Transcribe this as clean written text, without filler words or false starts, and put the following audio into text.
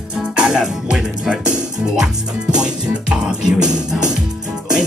I love women, but what's the point in arguing? When